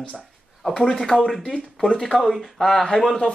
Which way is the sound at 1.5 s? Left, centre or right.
Left.